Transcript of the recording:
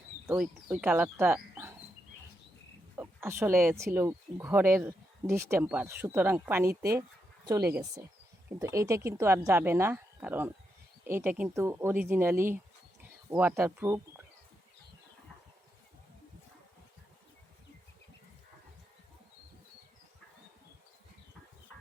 তো ওই কালারটা আসলে ছিল ঘরের ডিস্টেম্পার, সুতরাং পানিতে চলে গেছে। কিন্তু এইটা কিন্তু আর যাবে না, কারণ এইটা কিন্তু অরিজিনালি ওয়াটারপ্রুফ।